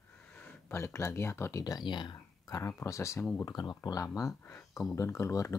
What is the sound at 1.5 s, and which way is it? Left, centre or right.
Speech, left.